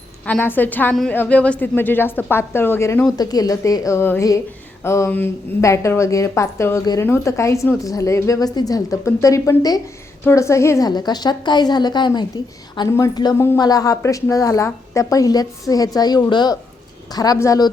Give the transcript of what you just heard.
आणि असं छान व्यवस्थित, म्हणजे जास्त पातळ वगैरे नव्हतं केलं ते, हे बॅटर वगैरे पातळ वगैरे नव्हतं, काहीच नव्हतं झालं, व्यवस्थित झालं होतं. पण तरी पण ते थोडंसं हे झालं, कशात काय झालं काय माहिती. आणि म्हटलं मग मला हा प्रश्न झाला त्या पहिल्याच ह्याचा एवढं खराब झालं होतं.